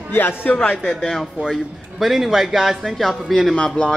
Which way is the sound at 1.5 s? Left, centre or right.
Centre.